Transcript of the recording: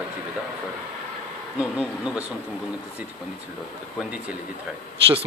Da? Fără. Nu vă sunt îmbunătățite condițiile de trai. Și.